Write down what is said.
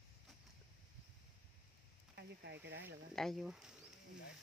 อยู่ไกลก็ได้เหรอวะ ได้อยู่